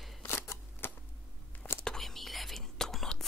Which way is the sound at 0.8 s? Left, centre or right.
Left.